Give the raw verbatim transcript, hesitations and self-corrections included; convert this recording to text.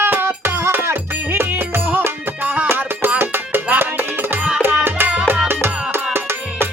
তাকি লঙ্কার পান রানী।